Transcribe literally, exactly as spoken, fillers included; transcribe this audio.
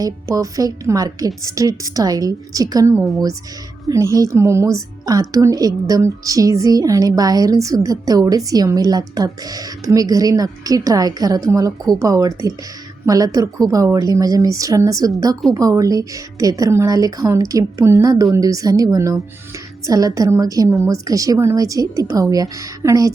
Perfect market street style chicken momos. आणि हे मोमोज आतून एकदम चीझी आणि बाहेरूनसुद्धा तेवढेच यम्मी लागतात. तुम्ही घरी नक्की ट्राय करा, तुम्हाला खूप आवडतील. मला तर खूप आवडले, माझ्या मिस्टरांनासुद्धा खूप आवडले. ते तर म्हणाले खाऊन की पुन्हा दोन दिवसांनी बनव. चला तर मग हे मोमोज कसे बनवायचे ते पाहूया. आणि.